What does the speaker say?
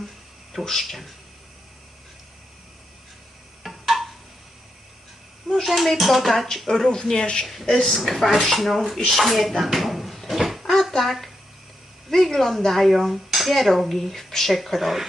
Tłuszczem. Możemy podać również z kwaśną śmietaną. A tak wyglądają pierogi w przekroju.